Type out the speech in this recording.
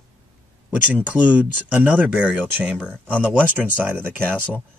which includes another burial chamber on the western side of the castle.